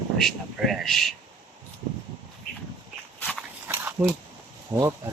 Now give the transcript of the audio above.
Fresh na fresh. Uy. Oh.